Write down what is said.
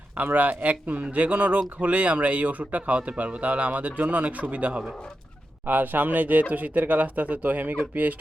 আমরা যে কোনো রোগ হলেই আমরা এই ওষুধটা খাওয়াতে পারবো, তাহলে আমাদের জন্য অনেক সুবিধা হবে। আর সামনে যেহেতু শীতের কাল আসতে আসতে, তো হেমিকো পিএইচ।